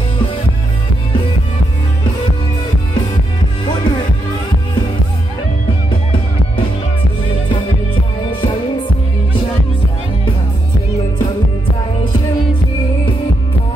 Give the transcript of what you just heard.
โอ้ยเหนื่อย เธอมาทำให้ใจฉันสั่น เธอมาทำให้ใจฉันคิด